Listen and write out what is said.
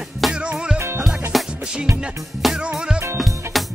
Get on up. Like a sex machine. Get on up.